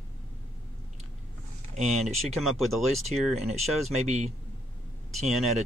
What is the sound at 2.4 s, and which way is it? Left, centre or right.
Speech, centre.